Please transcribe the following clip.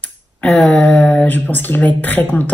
Je pense qu'il va être très content.